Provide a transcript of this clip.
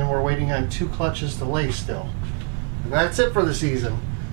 And we're waiting on 2 clutches to lay still. And that's it for the season.